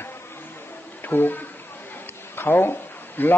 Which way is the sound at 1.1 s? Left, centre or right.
Left.